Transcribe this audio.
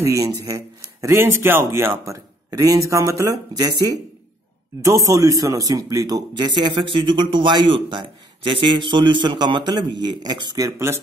Range है। Range क्या होगी यहां पर? रेंज का मतलब जैसे जो सॉल्यूशन हो सिंपली, तो जैसे f x is equal to y होता है, जैसे सॉल्यूशन का मतलब ये x square plus.